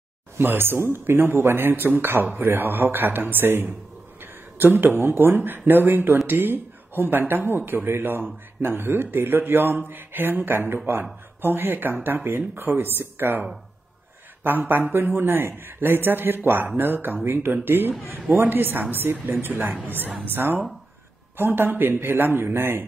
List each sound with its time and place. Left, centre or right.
0.4 s speech: right
14.4 s speech: right